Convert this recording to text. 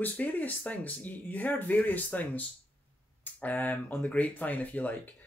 Was various things. You heard various things on the grapevine, if you like.